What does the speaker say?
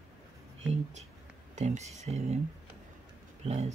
8 times 7 plus.